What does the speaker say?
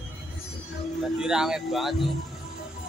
Jadi rame banget ya.